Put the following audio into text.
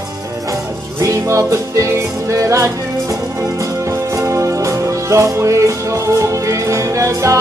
And I dream of the things that I do with the subway token and a